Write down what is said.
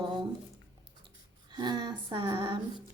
2 53.